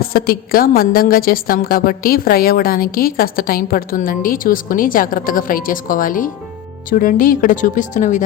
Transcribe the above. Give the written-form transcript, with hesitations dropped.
కాస్త తిగ్గా మందంగా చేస్తాం కాబట్టి ఫ్రై అవ్వడానికి కాస్త టైం పడుతుందండి. చూసుకుని జాగ్రత్తగా ఫ్రై చేసుకోవాలి. చూడండి, ఇక్కడ చూపిస్తున్న విధంగా.